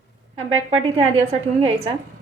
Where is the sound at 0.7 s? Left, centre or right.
Right.